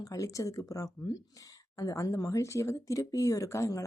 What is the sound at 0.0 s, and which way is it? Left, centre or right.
Speech, left.